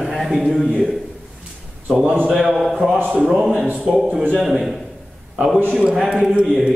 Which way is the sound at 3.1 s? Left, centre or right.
Centre.